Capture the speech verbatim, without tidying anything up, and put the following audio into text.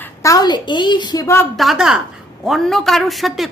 তাহলে এই সেবক দাদা অন্য কারোর সাথে।